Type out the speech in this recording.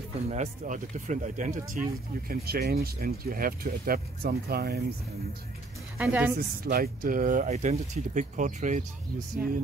Different masks are the different identities you can change and you have to adapt sometimes. And this is like the identity, the big portrait you see.